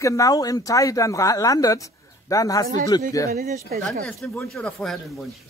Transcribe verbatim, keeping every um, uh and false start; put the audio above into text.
Genau im Teich dann landet, dann hast du Glück. Ja. Dann erst den Wunsch oder vorher den Wunsch?